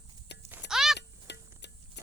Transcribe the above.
ออก